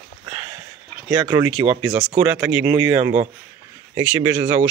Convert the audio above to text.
Ja króliki łapię za skórę, tak jak mówiłem, bo jak się bierze za